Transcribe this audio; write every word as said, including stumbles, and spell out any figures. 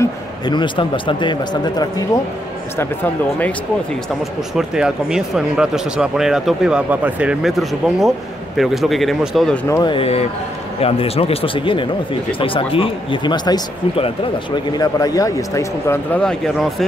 En un stand bastante, bastante atractivo. Está empezando Omexpo, es decir, estamos por suerte al comienzo, en un rato esto se va a poner a tope, va, va a aparecer el metro, supongo, pero que es lo que queremos todos, ¿no? Eh, Andrés, ¿no? Que esto se llene, ¿no? Es decir, que estáis aquí y encima estáis junto a la entrada, solo hay que mirar para allá y estáis junto a la entrada, hay que reconocer.